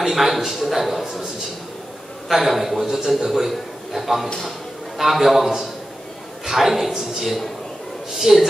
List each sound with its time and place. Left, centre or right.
0.0 s a man's voice: centre
2.2 s a man's voice: centre
2.9 s a man's voice: centre
3.3 s a man's voice: centre